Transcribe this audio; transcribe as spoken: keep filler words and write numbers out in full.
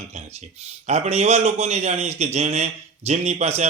છે. આપણે એવા લોકોને જાણીએ કે જેણે જેમની પાસે.